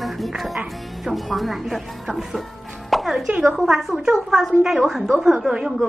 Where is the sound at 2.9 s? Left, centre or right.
Centre.